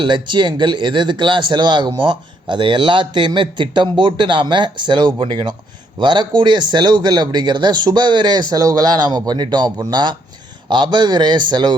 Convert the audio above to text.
லட்சியங்கள் எது எதுக்கெல்லாம் செலவாகுமோ அதை எல்லாத்தையுமே திட்டம் போட்டு நாம் செலவு பண்ணிக்கணும். வரக்கூடிய செலவுகள் அப்படிங்கிறத சுபவிரய செலவுகளாக நாம் பண்ணிட்டோம் அப்படின்னா அபவிரய செலவு.